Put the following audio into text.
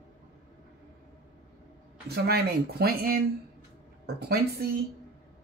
Somebody named Quentin or Quincy.